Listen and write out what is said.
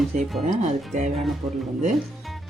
செய்ய போகிறேன். அதுக்கு தேவையான பொருள் வந்து